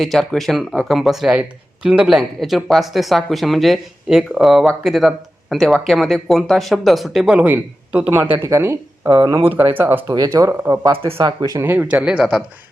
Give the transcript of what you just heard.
ते 4 question compulsory आहेत. Fill the blank याच्यावर 5 ते 6 क्वेश्चन, म्हणजे एक वाक्य देतात आणि त्या वाक्यामध्ये कोणता शब्द सुटेबल होईल तो तुम्हाला त्या ठिकाणी नमूद करायचा असतो. याच्यावर 5 ते 6 क्वेश्चन हे विचारले जातात.